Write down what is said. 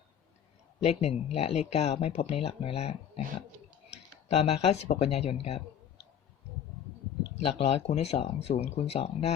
เลข 1 และเลข 9 ไม่พบในหลักหน่วยล่างนะครับ ต่อมาครับ 16 กันยายนครับ หลักร้อยคูณด้วย2 0คูณ2ได้